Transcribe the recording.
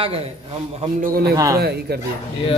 आ गए, हम लोगों ने पूरा ही कर दिया।